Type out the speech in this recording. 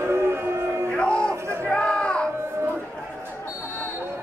Get off the grass!